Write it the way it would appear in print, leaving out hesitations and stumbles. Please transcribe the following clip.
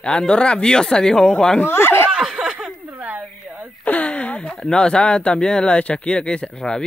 Ando rabiosa, dijo Juan. Rabiosa. No, ¿saben también la de Shakira que dice rabiosa?